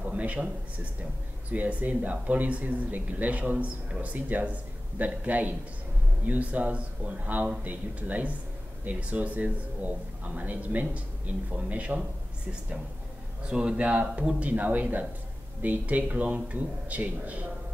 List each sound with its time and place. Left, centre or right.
0.0 s a sound: right
1.5 s speech: right
13.4 s speech: centre